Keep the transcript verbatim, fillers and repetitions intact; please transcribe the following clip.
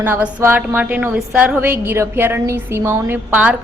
વસવાટ માટેનો વિસ્તાર હવે ગીર અભયારણ્યની સીમાઓને પાર.